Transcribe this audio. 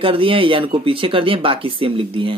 कर दिए हैं, एन को पीछे कर दिए, बाकी सेम लिख दिए हैं।